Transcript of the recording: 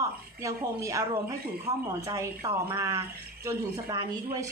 ยังคงมีอารมณ์ให้ขุ่นข้องหมองใจต่อมาจนถึงสัปดาห์นี้ด้วย